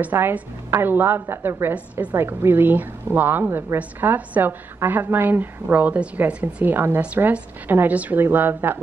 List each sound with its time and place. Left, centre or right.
0.0 s a woman's voice: right